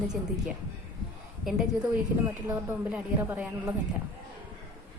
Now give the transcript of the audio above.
ചിന്തിക്കുക. എന്റെ ജീവിതം ഒരിക്കലും മറ്റുള്ളവരുടെ മുമ്പിൽ അടിയറ പറയാനുള്ളതല്ല.